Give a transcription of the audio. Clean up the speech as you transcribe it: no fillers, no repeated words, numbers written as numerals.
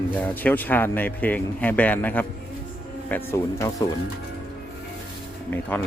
จะเชี่ยวชาญในเพลง hair band นะครับ 80 90 เมทัล